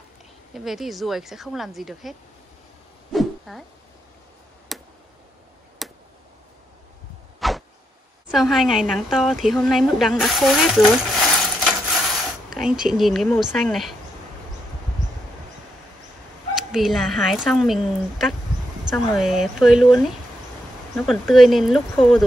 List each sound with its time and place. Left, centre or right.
0.5 s speech: centre
3.1 s a sound: centre
4.7 s tick: centre
7.3 s a sound: centre
8.3 s a woman's voice: centre
16.5 s speech: centre